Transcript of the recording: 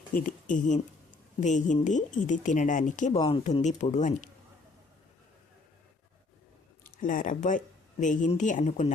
ఇది వేగింది, ఇది తినడానికి బాగుంటుంది ఇప్పుడు అని. అలా రవ్వ వేగింది అనుకున్న.